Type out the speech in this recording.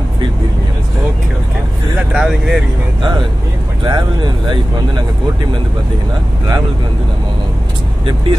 Feel பீரிங்க. Okay okay, ஃபுல்லாக ட்ராவலிங்லேயே இருக்கீங்க. Travel இல்லை, இப்போ வந்து நாங்கள் கோர் டீம்லேருந்து பார்த்தீங்கன்னா ட்ராவலுக்கு வந்து நம்ம எப்படி.